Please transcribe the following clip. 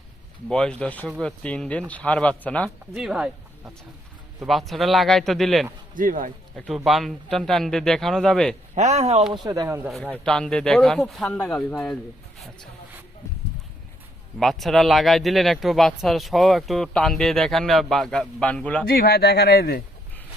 বয়স দর্শক 3 দিন, ষাঁড় বাচ্চা না? জি ভাই। আচ্ছা, তো বাচ্চাটা লাগাই তো দিলেন। জি ভাই। একটু বান টান টান দিয়ে দেখানো যাবে? হ্যাঁ হ্যাঁ, অবশ্যই দেখান যাবে ভাই। টান দিয়ে দেখান। গরু খুব ঠান্ডা গাবি ভাই আজকে। আচ্ছা, বাচ্চাটা লাগাই দিলেন, একটু বাচ্চার সহ একটু টান দিয়ে দেখান না বানগুলা। জি ভাই, দেখান এই যে।